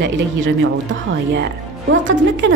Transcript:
إليه جميع الضحايا. وقد مكن.